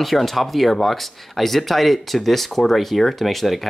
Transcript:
Here on top of the airbox, I zip tied it to this cord right here to make sure that it